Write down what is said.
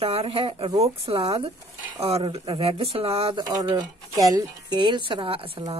है रोक सलाद और रेड सलाद और केल सलाद।